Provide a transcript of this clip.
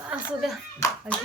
असू द्या.